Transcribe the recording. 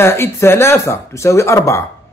زائد 3 تساوي 4.